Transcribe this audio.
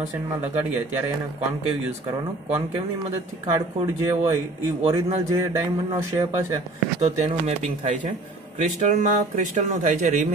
મશીનમાં લગાડીએ ત્યારે એને કોન્કેવ યુઝ કરવાનો. કોન્કેવની મદદથી ખાડખૂડ જે હોય એ ઓરિજિનલ જે ડાયમંડનો શેપ હશે તો તેનું મેપિંગ થાય છે. ક્રિસ્ટલમાં ક્રિસ્ટલનું થાય છે.